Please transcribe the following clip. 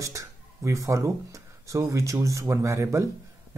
We follow. So we choose one variable.